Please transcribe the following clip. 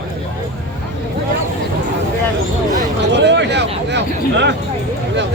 โอ้ยแล้ว